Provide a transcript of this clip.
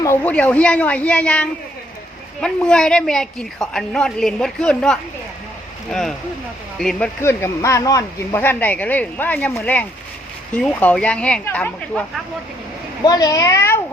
เอาผู้เดียวเฮียย่อยเฮียยาง มันเมื่อยได้แม่กินข้าวอันนอนเล่นเบิดคืนเนาะ เออ เล่นเบิดคืนกับมานอนกินบ่ทันได้ก็เลย ว่ายามมื้อแลง หิวข้าวย่างแห้งตำบักทั่ว บ่แล้ว